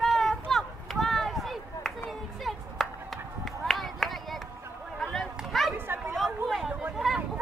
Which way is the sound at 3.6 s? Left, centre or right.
Centre.